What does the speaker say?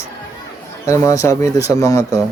Ano masasabi nito sa mga to?